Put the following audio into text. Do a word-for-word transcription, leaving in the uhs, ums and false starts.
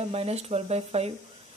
Minus twelve by five.